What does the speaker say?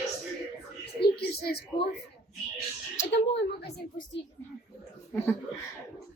Сникерс, айс кофе. Это мой магазин, пустите.